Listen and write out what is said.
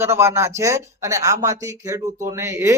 કરવાના છે અને આમાંથી ખેડૂતોને